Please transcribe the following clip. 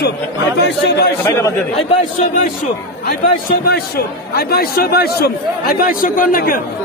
2200 2200 I 2200 2200 I 2200 2200 2200 I 2200 কন্যাকে।